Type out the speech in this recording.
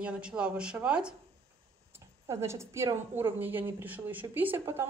Я начала вышивать. Значит, в первом уровне я не пришила еще бисер, потому